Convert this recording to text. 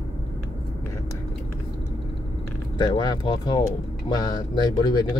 นะฮะ แต่ว่าพอเข้ามาในบริเวณนี้ก็